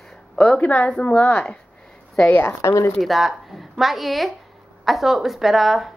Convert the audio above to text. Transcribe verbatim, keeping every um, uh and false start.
Organizing life. So yeah, I'm gonna do that. My ear, I thought was better.